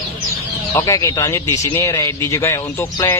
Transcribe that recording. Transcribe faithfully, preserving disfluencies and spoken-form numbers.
Oke, kita lanjut di sini ready juga ya untuk play.